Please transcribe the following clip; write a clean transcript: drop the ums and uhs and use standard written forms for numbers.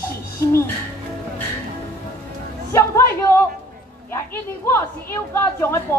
是啥物？上太后也因为我是杨家将的部。